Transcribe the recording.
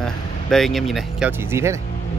Đây anh em nhìn này, keo chỉ zin hết này.